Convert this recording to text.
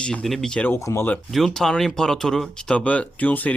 Cildini bir kere okumalı. Dune Tanrı İmparatoru kitabı Dune.